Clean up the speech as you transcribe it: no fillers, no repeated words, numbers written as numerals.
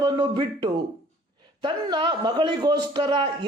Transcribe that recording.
ಬಿಟ್ಟು ತನ್ನ ಮಗಳಿಗೋಸ್ಕರ.